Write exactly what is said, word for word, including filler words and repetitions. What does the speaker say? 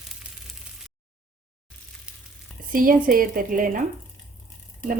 சீயம் செய்ய தெரியலனா இந்த.